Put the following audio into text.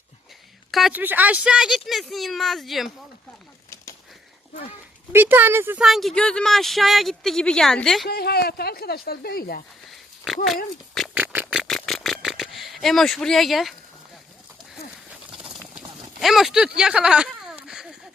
Kaçmış, aşağı gitmesin Yılmazcığım. Bir tanesi sanki gözüme aşağıya gitti gibi geldi. Köy hayatı arkadaşlar böyle. Koyun. Emoş buraya gel. Emoş tut, yakala.